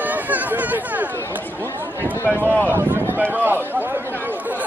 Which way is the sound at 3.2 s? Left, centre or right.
Right.